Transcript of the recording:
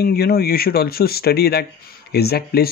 You should also study that is that place.